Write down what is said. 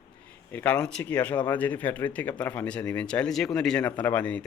এর কারণ হচ্ছে কি, আসলে আপনারা যেহেতু ফ্যাক্টরি থেকে আপনারা ফার্নিচার নেবেন, চাইলে যে কোনো ডিজাইন আপনারা বানিয়ে নিতে।